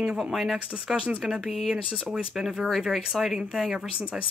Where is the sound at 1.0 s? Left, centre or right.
Right.